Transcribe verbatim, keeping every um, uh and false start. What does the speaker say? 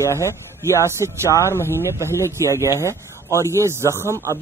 है, ये आज से चार महीने पहले किया गया है और ये जख्म अभी।